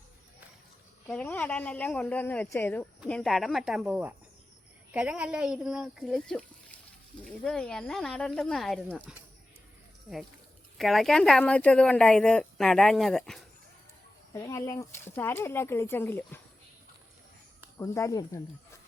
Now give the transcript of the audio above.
കിഴങ്ങ് നടാനെല്ലാം കൊണ്ടുവന്ന് വെച്ചേതു. ഞാൻ തടം വെട്ടാൻ പോവുക. കിഴങ്ങെല്ലാം ഇരുന്ന് കിളിച്ചു. ഇത് എന്നാ നടണ്ടെന്നായിരുന്നു. കിളയ്ക്കാൻ താമസിച്ചത് കൊണ്ടാണ് ഇത് നടാഞ്ഞത്. കിഴങ്ങെല്ലാം സാരമില്ല കിളിച്ചെങ്കിലും. കുന്താലി എടുത്തുണ്ട്.